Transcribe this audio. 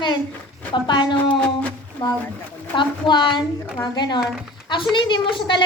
Akin, paano mag top 1, mga ganon. Actually, hindi mo siya talaga